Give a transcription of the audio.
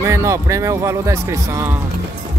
Menor prêmio é o valor da inscrição.